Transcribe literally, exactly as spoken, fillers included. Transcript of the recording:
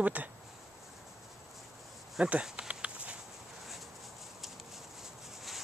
Vete. Vente.